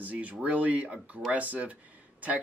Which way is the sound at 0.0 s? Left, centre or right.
Right.